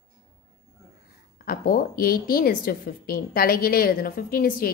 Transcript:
அப்போது 18:15 தலைகீழே எழுதணும். 15 is to.